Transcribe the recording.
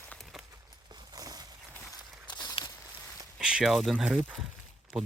Ще один гриб.